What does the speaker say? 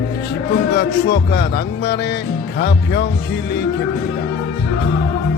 기쁨과 추억과 낭만의 가평 힐링 캠프입니다.